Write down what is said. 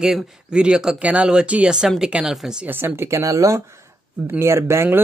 వీరి యొక్క కెనాల్ వచ్చి SMT canal friends. SMT కెనాల్లో near Bengaluru.